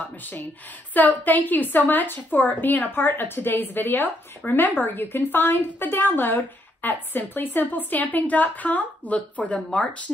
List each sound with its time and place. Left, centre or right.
0.9 s a woman's voice: left